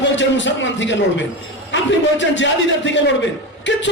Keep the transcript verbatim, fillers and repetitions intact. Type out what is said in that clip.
বলছেন মুসলমান থেকে লড়বেন, আপনি বলছেন জিহাদিদের থেকে লড়বেন, কিচ্ছু।